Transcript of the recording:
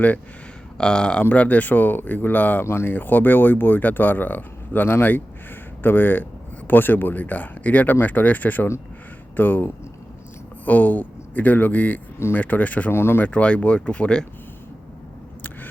আমরা দেশও এগুলা মানে কবে হইব এটা তো আর জানা নাই, তবে পসিবল। এটা একটা মেট্রো স্টেশন। তো ও এটা লগি মেট্রো স্টেশন, অন্য মেট্রো আইব একটু পরে।